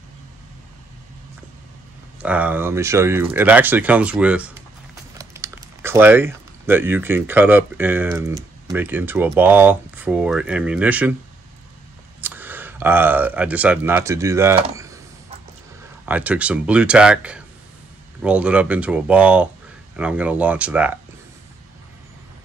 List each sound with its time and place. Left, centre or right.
2.2 s speech: centre
12.2 s speech: centre
16.1 s speech: centre